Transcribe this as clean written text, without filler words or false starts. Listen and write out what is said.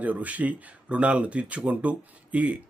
ఋషి రుణాలను తీర్చుకుంటూ ఈ